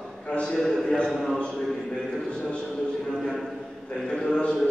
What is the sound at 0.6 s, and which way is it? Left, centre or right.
Speech, centre.